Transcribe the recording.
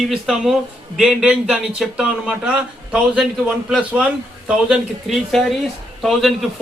ఇస్తాము. దేని రేంజ్ దాన్ని చెప్తాం అనమాట. 1000కి 1+1, 1000కి 3 శారీస్, 1000కి.